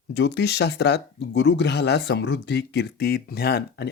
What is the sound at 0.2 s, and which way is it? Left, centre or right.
Speech, left.